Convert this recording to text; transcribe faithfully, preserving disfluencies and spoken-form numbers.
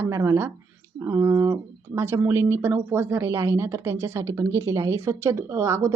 लागणार मला. माझ्या मुलींनी पण उपवास धरलेला आहे ना, तर त्यांच्यासाठी पण घेतलेला आहे. स्वच्छ अगोदर.